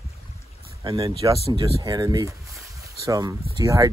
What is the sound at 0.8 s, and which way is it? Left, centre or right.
Speech, centre.